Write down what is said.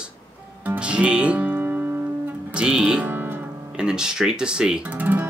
G, D, and then straight to C.